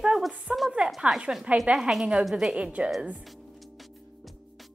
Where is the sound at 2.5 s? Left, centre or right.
Right.